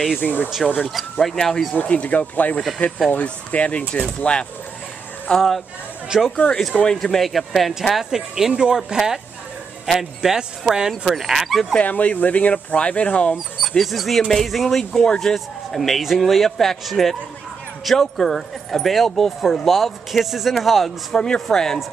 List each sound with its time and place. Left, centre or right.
0.2 s speech: left
1.2 s speech: centre
1.8 s speech: left
5.3 s speech: centre
6.0 s speech: centre
6.3 s speech: left
6.9 s speech: centre
11.8 s speech: left
13.6 s speech: centre
21.2 s speech: centre